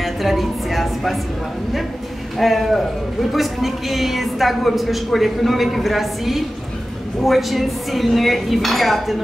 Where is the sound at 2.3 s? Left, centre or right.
Centre.